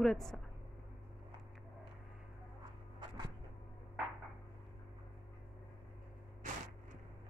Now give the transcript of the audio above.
Surat.